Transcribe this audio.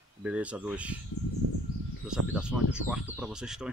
Beleza das habitações, dos quartos, para vocês que estão.